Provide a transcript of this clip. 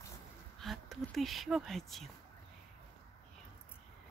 А тут еще один.